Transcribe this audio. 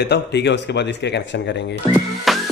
लेता हूँ, ठीक है। उसके बाद इसके कनेक्शन करेंगे।